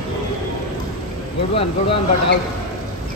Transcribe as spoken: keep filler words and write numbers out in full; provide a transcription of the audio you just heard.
Good one, good one, but out.